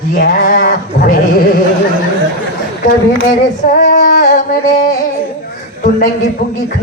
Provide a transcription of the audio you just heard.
या वे कभी मेरे सामने तू नंगी पुंगी.